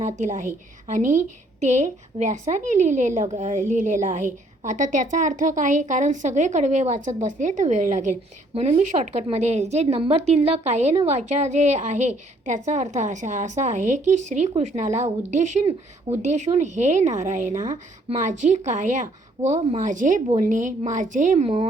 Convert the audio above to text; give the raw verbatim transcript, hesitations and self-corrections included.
आहे आणि ते व्यासाने लिहिलेलं लिहिलेलं आहे. आता त्याचा अर्थ काय आहे, कारण सगळे कडवे वाचत बसले तर वेळ लागेल, म्हणून मी शॉर्टकटमध्ये जे नंबर तीनला कायेन वाचा जे आहे त्याचा अर्थ असा असा आहे की श्रीकृष्णाला उद्देशून उद्देशून हे नारायणा, माझी काया व माझे बोलणे, माझे मन.